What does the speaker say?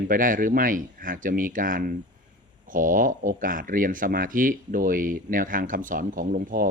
ไปได้หรือไม่หากจะมีการ ขอโอกาสเรียนสมาธิโดยแนวทางคำสอนของหลวงพ่อ